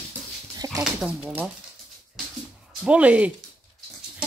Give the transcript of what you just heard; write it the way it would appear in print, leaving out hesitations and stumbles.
Ga kijken dan, Bolle. Bolly! Ga